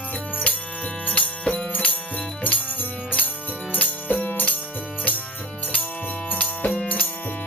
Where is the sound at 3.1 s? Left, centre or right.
Left.